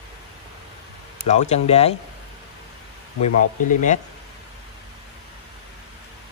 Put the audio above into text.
Lỗ chân đế 11 mm.